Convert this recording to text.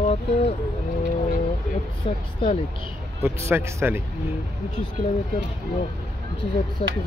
Quvvati 38 talik. 38 talik. 300 kilometr, yo'q, 338.